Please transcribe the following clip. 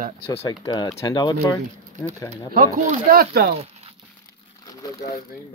So it's like a $10 card? Maybe. Okay. Not bad. How cool is that, though? What was that guy's name?